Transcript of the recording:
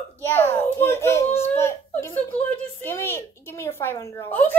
Yeah, oh my it is. But I'm so glad to see you. Give me your $500.